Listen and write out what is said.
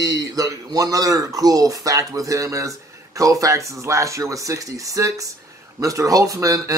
The one other cool fact with him is Koufax's last year was 66. Mr. Holtzman